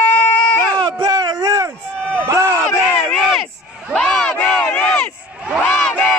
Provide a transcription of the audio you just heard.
Barbarians! Barbarians! Barbarians! Barbarians!